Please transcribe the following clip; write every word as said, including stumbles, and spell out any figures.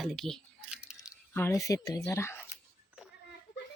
की आळस येतोय जरा.